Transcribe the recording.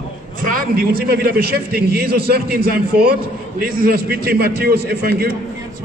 Fragen, die uns immer wieder beschäftigen. Jesus sagte in seinem Wort, lesen Sie das bitte im Matthäus Evangelium.